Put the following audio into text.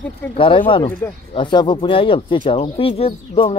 Caraimanul. Da. Așa vă punea el, ce zicea, împinge, domnule.